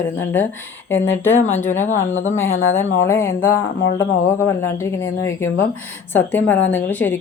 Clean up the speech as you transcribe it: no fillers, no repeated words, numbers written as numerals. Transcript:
വരുന്നുണ്ട്. എന്നിട്ട് മഞ്ജുവിനെ കാണുന്നതും മേഘനാഥൻ, മോളെ എന്താ മോളുടെ മുഖമൊക്കെ വല്ലാണ്ടിരിക്കണേന്ന് ചോദിക്കുമ്പം സത്യം പറ, നിങ്ങൾ ശരിക്കും.